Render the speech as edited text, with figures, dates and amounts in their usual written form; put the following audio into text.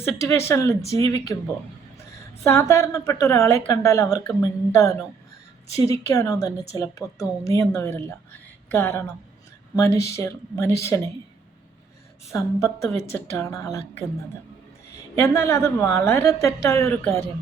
സിറ്റുവേഷനിൽ ജീവിക്കുമ്പോൾ സാധാരണപ്പെട്ട ഒരാളെ കണ്ടാൽ അവർക്ക് മിണ്ടാനോ ചിരിക്കാനോ തന്നെ ചിലപ്പോൾ തോന്നിയെന്ന് വരില്ല. കാരണം മനുഷ്യർ മനുഷ്യനെ സമ്പത്ത് വെച്ചിട്ടാണ് അളക്കുന്നത്. എന്നാൽ അത് വളരെ തെറ്റായൊരു കാര്യമാണ്.